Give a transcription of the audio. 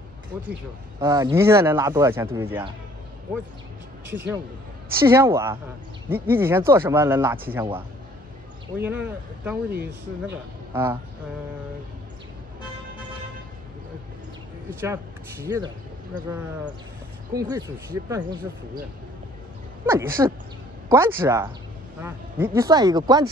我退休了。你现在能拿多少钱退休金啊？我7500。7500啊？你以前做什么能拿7500啊？我原来单位里是那个一家企业的那个工会主席办公室主任。那你是官职啊？啊。你算一个官职。